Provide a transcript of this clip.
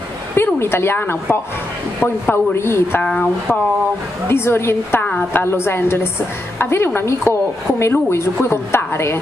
Per un'italiana un po' impaurita, un po' disorientata a Los Angeles, avere un amico come lui su cui contare.